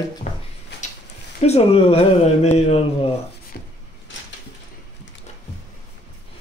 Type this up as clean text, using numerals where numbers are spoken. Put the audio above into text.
Here's a little hat I made out of a